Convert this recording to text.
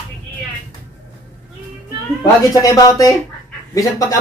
Wagit sa kay Baute. Bisag pag.